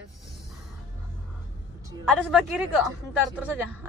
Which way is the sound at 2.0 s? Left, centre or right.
Centre.